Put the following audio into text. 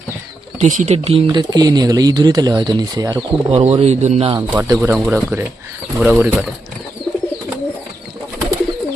দেশিটার ডিমটা কে নিয়ে গেলো? ইঁদুরই তাহলে হয়তো নিচে। আর খুব বড় বড় ইঁদুর না, ঘরতে ঘোরাঘুরি করে।